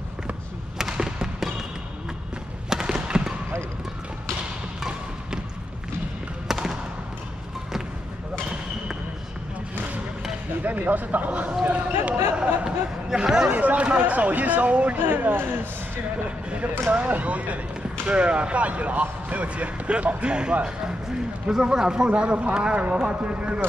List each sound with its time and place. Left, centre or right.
0.7 s basketball bounce: centre
2.7 s fireworks: centre
6.4 s basketball bounce: centre
10.9 s speech: right
12.6 s speech: centre
13.5 s speech: right
15.0 s speech: right
16.3 s speech: right
16.9 s a man's voice: right